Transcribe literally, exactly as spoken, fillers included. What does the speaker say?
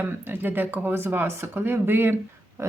Для декого з вас, коли ви.